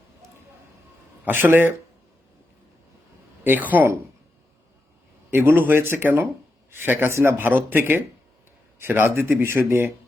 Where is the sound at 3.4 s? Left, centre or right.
Right.